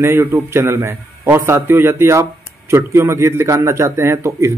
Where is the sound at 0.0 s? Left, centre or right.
Right.